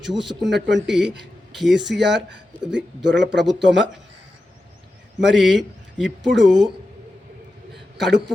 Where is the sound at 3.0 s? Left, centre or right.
Right.